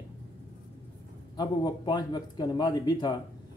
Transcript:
अब वो पांच वक्त का नमाजी भी था।